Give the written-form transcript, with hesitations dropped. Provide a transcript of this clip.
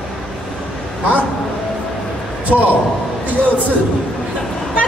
啊？错，第二次。